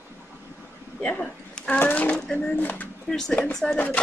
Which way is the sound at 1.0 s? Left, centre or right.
Centre.